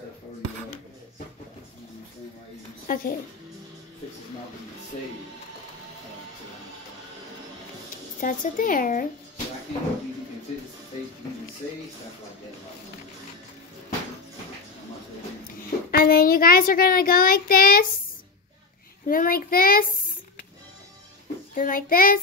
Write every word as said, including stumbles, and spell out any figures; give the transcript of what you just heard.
Okay. Fix his mouth even say uh, to that much stuff. That's it there. So I can't believe he can fit his face to even say stuff like that about women. I might as well. And then you guys are gonna go like this, and then like this, then like this.